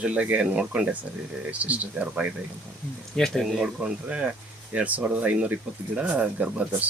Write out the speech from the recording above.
ಜಿಲ್ಲೆಗೆ ನೋಡ್ಕೊಂಡೆ ಸರ್, ಎಷ್ಟೆಷ್ಟು ಗರ್ಭ ಇದೆ ಅಂತ. ಎಷ್ಟಿದೆ? ನೋಡ್ಕೊಂಡ್ರೆ 2520 ಗಿಡ ಗರ್ಭ.